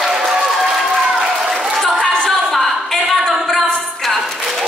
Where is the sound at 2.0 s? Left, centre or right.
Centre.